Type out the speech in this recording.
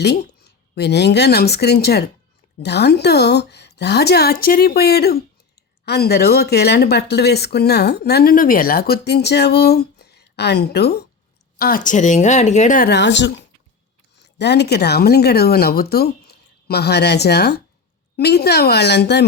వినయంగా నమస్కరించాడు. దాంతో రాజు ఆశ్చర్యపోయాడు. అందరూ ఒకేలాంటి బట్టలు వేసుకున్నా నన్ను నువ్వు ఎలా గుర్తించావు అంటూ ఆశ్చర్యంగా అడిగాడు ఆ రాజు. దానికి రామలింగడు నవ్వుతూ, మహారాజా, మిగతా వాళ్ళంతా